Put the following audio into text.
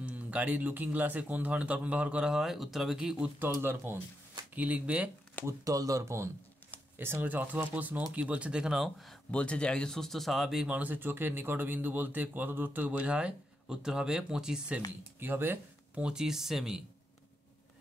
গাড়ির লুকিং গ্লাসে কোন ধরনের দর্পণ ব্যবহার করা হয়? উত্তর হবে কি? উত্তল দর্পণ। কি লিখবে? উত্তল দর্পণ। এর সঙ্গে হচ্ছে অথবা প্রশ্ন, কি বলছে দেখে নাও। বলছে যে একজন সুস্থ স্বাভাবিক মানুষের চোখের নিকট বিন্দু বলতে কত দূরত্বকে বোঝায়? উত্তর হবে 25 সেমি। কি হবে? 25 সেমি।